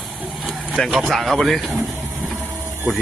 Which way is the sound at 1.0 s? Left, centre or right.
Centre.